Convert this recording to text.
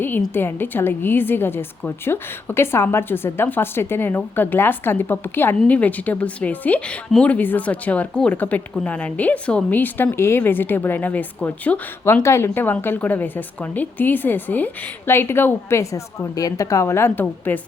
ఇంతే అండి, చాలా ఈజీగా చేసుకోవచ్చు. ఓకే, సాంబార్ చూసేద్దాం. ఫస్ట్ అయితే నేను ఒక గ్లాస్ కందిపప్పుకి అన్ని వెజిటేబుల్స్ వేసి 3 విజిల్స్ వచ్చే వరకు ఉడకపెట్టుకున్నానండి. సో మీ ఇష్టం, ఏ వెజిటేబుల్ అయినా వేసుకోవచ్చు. వంకాయలు ఉంటే వంకాయలు కూడా వేసేసుకోండి. తీసేసి లైట్గా ఉప్పు వేసేసుకోండి, ఎంత కావాలో అంత ఉప్పు.